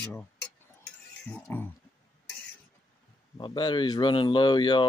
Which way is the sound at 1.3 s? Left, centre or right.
Centre.